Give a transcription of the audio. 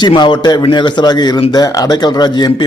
மாவட்ட விநியோகஸ்தராக இருந்த அடைக்கல்ராஜ் எம்பி.